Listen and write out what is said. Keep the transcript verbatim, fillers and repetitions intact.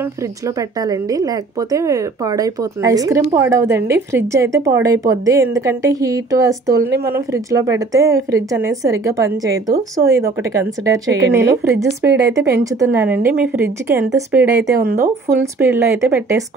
ఫ్రిడ్జ్లో పెట్టాలండి, లేకపోతే పాడైపోతుంది. ఐస్ క్రీమ్ పాడవదండి, ఫ్రిడ్జ్ అయితే పాడైపోద్ది. ఎందుకంటే హీట్ వస్తువుల్ని మనం ఫ్రిడ్జ్లో పెడితే ఫ్రిడ్జ్ అనేది సరిగ్గా పనిచేయదు. సో ఇది ఒకటి కన్సిడర్ చేయండి. నేను ఫ్రిడ్జ్ స్పీడ్ అయితే పెంచుతున్నానండి. మీ ఫ్రిడ్జ్కి ఎంత స్పీడ్ అయితే ఉందో ఫుల్ స్పీడ్లో అయితే పెట్టేసుకో.